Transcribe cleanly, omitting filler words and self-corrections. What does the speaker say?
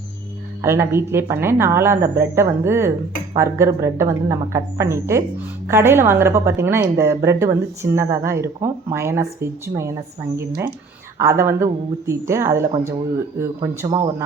அதில் நான் வீட்டிலே பண்ணேன். நாளாக அந்த ப்ரெட்டை வந்து பர்கர் ப்ரெட்டை வந்து நம்ம கட் பண்ணிவிட்டு கடையில் வாங்குறப்ப பார்த்திங்கன்னா இந்த ப்ரெட்டு வந்து சின்னதாக தான் இருக்கும். Mayonnaise, veg mayonnaise வாங்கியிருந்தேன். அதை வந்து ஊற்றிட்டு அதில் கொஞ்சமாக ஒரு